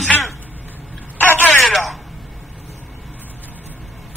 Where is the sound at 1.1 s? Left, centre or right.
Left.